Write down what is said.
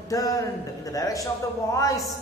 Turned in the direction of the voice.